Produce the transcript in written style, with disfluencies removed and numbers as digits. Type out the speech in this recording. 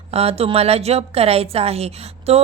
तुम्हाला जप करायचा आहे. तो.